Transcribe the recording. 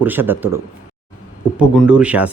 పురుషదత్తుడు. ఉప్పుగుండూరు శాసనం.